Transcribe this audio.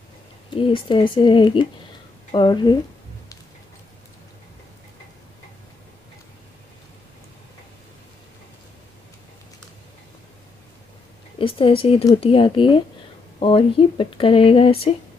ये इस तरह से रहेगी। और इस तरह से ये धोती आ गई है और ये पटका रहेगा ऐसे।